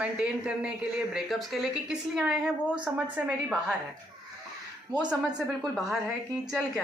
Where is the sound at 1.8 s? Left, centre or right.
Centre.